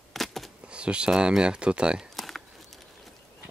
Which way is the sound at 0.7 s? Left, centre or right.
Right.